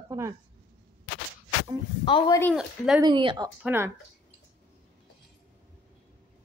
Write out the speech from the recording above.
Hold on. I'm already loading it up. Hold on.